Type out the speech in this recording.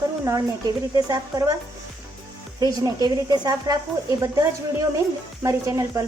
કરવું, નળને કેવી રીતે સાફ કરવા, ફ્રીજને કેવી રીતે સાફ રાખવું, એ બધા જ વિડીયો મેં મારી ચેનલ પર.